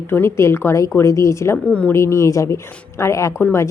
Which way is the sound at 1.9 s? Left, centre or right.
Left.